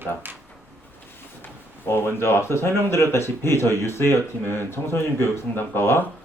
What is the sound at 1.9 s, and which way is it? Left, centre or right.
Speech, left.